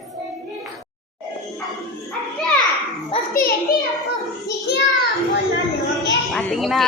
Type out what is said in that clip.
பார்த்தீங்கன்னா.